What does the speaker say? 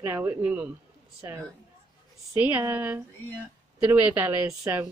Now with my mum. So, see ya. See ya. Don't know where Belle is, so.